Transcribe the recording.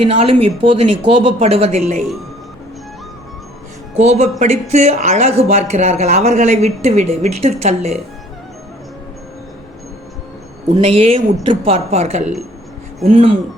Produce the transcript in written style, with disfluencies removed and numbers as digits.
இப்போது நீ கோபப்படுவதில்லை. கோபப்படுத்தி அழகு பார்க்கிறார்கள், அவர்களை விட்டுவிடு, விட்டு தள்ளு. உன்னையே உற்று பார்ப்பார்கள். உன்னும்.